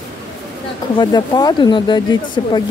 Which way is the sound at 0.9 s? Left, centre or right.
Centre.